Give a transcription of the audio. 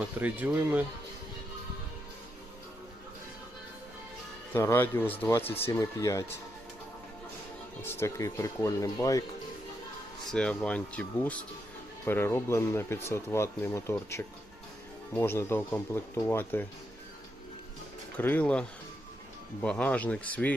3 дюйми та радіус 27,5. Ось такий прикольний байк. Це Avanti Boost, перероблений на 500 ваттний моторчик. Можна докомплектувати крила, багажник свій.